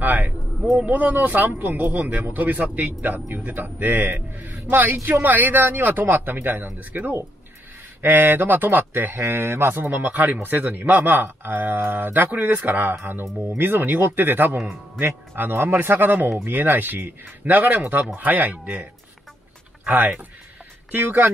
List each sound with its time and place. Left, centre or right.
0.0 s a sound: right
0.7 s a man's voice: right
9.2 s a man's voice: right